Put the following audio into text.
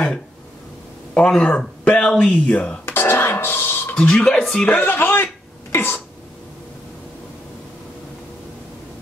On her belly. Did you guys see that? There's the police!